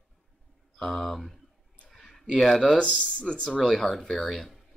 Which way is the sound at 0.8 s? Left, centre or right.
Centre.